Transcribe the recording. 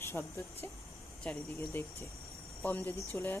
শব্দ হচ্ছে, চারিদিকে দেখছে। পম যদি চলে।